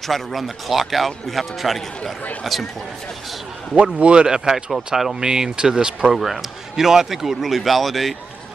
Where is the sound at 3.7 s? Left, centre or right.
Right.